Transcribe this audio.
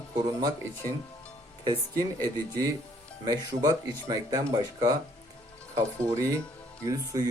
Korunmak için teskin edici meşrubat içmekten başka kafuri, gül suyu.